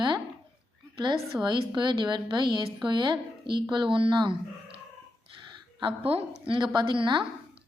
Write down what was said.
Plus y square divide by a square equal ஒன்றா? அப்போது இங்கே பார்த்தீங்கன்னா,